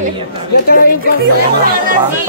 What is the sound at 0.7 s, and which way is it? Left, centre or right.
Speech, left.